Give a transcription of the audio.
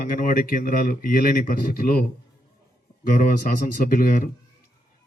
అంగన్వాడీ కేంద్రాలు ఇయ్యలేని పరిస్థితిలో గౌరవ శాసనసభ్యులు గారు.